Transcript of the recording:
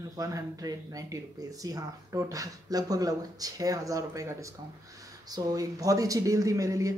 190 rupees. जी हाँ, total लगभग 6000 रुपये का डिस्काउंट। सो एक बहुत ही अच्छी डील थी मेरे लिए।